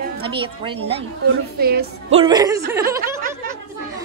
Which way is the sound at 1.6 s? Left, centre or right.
Right.